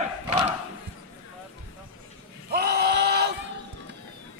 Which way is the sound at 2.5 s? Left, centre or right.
Right.